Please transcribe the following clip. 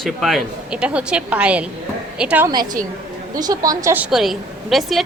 পায়েল। এটা হচ্ছে পায়েল, এটাও ম্যাচিং, 250 করে। ব্রেসলেট।